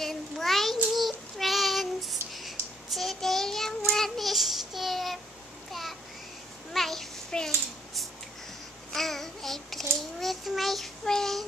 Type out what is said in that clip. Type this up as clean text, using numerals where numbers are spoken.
Good morning, friends. Today I want to share about my friends. I play with my friends.